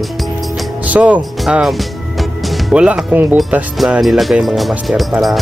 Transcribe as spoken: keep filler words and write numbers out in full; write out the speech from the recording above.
So, um, wala akong butas na nilagay mga master para.